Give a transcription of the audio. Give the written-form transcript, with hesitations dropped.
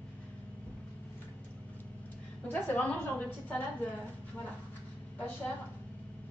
Donc ça, c'est vraiment le genre de petite salade, voilà, pas cher.